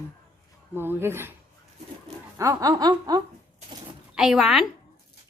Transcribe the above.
มองเลย เอาเอาเอาเอา ไอหวาน